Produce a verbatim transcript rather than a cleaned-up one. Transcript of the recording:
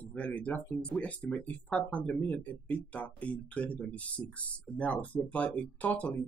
Value DraftKings, we estimate a five hundred million EBITDA in twenty twenty-six. Now, if we apply a totally